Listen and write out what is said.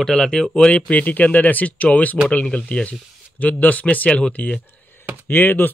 बोतल आती है और ये पेटी के अंदर ऐसी 24 बोतल निकलती है ऐसी, जो 10 में सेल होती है। ये दोस्तों।